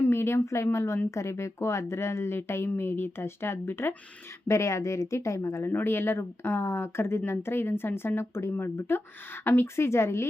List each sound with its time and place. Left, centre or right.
0.0 s a woman's voice: left